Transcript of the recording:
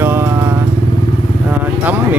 Cho tắm miễn.